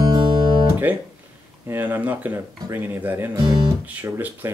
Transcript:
Okay, and I'm not going to bring any of that in. I'm sure we're just playing.